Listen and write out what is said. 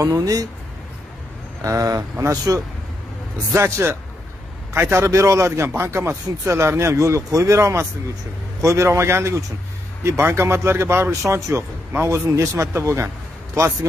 Qonuniy mana shu сдача qaytarib bera oladigan bankomat funksiyalarini ham yo'lga qo'yib bera olmasligi uchun, qo'yib bera olmaganligi uchun и bankomatlarga baribir ishonch yo'q. Man o'zim necha marta bo'lgan plastik.